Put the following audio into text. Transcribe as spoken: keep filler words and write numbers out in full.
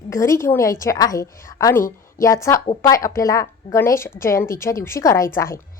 घरी घेऊन यायचे आहे आणि याचा उपाय आपल्याला गणेश जयंतीच्या दिवशी करायचा आहे.